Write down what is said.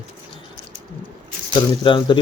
तर मित्रांनो, तरी.